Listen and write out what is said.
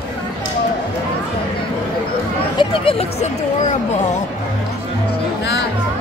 I think it looks adorable. Not.